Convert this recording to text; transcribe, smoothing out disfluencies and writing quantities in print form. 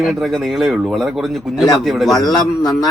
മീറ്ററൊക്കെ നീളേ ഉള്ളൂ. വളരെ കുറഞ്ഞ കുഞ്ഞു മത്തി ഇവിടെ. വള്ളം നന്നായി.